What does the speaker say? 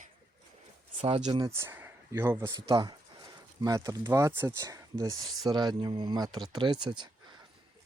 Саджанець, його висота 1,20 м, десь в середньому 1,30 м.